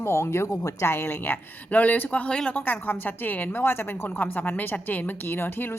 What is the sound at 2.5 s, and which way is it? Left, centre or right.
A woman's voice, left.